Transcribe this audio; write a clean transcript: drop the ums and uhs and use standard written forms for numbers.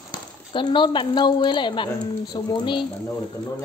Cân nốt bạn nâu với lại bạn số 4 đi. Bạn nâu để cân nốt.